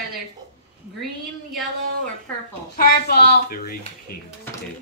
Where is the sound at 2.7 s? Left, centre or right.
Left.